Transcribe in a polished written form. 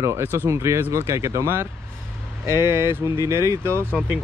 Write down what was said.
Esto es un riesgo que hay que tomar. Es un dinerito, son